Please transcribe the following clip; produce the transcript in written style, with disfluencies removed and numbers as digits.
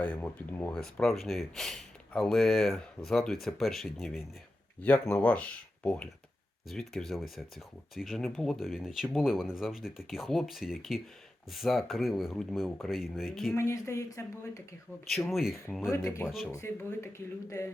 Підмоги справжньої, але згадуються перші дні війни. Як на ваш погляд, звідки взялися ці хлопці? Їх же не було до війни. Чи були вони завжди такі хлопці, які закрили грудьми Україну, які Мені здається, були такі хлопці. Чому їх ми не Були такі бачили? хлопці, були такі люди.